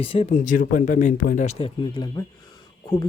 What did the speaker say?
এবং zero point বা main point আসতে 1 মিনিট লাগবে। খুবই।